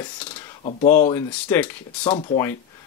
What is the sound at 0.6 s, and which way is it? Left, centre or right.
Speech, left.